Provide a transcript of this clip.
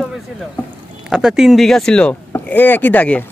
আপনার 3 বিঘা ছিল এই একই দাগে।